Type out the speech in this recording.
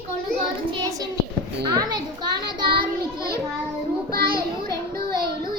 కొనుగోలు చేసింది. ఆమె దుకాణదారునికి రూపాయలు 2000.